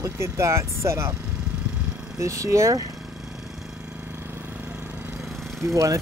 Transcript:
Look at that setup this year. You want to